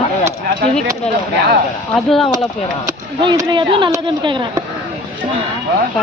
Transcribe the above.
இது கிடையாது, அதுதான் வளர்ப்பு. இதான் இதில் எதுவும் நல்லதுன்னு கேட்குறேன்.